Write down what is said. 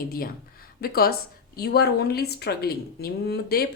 ಇದೆಯಾ? Because you are only struggling. ನಿಮ್ಮದೇ.